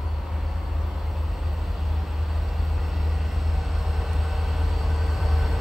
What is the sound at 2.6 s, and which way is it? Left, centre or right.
Train, centre.